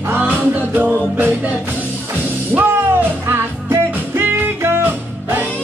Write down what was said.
On the door, baby. Whoa, I can't hear you.